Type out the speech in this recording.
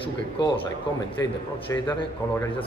Su che cosa e come intende procedere con l'organizzazione.